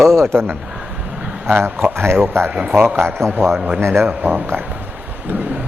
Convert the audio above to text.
ต้นนั้น ขอให้โอกาส ขอโอกาสหลวงพ่อเพิ่นแหน่เด้อ ขอโอกาส